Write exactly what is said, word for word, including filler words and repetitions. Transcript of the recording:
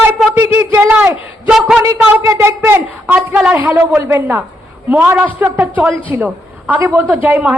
প্রতিটি জেলায় যখনই কাউকে দেখবেন, আজকাল আর হ্যালো বলবেন না। মহারাষ্ট্র একটা চল ছিল, আগে বলতো জয় মহা।